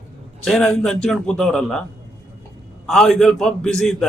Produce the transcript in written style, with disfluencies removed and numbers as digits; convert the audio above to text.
ಚೈನಾದಿಂದ ಹಂಚ್ಕೊಂಡು ಕೂತವ್ರಲ್ಲ, ಇದ್ರಲ್ಲಿ ಪಾಪ ಬ್ಯುಸಿ ಇದ್ದಾರೆ.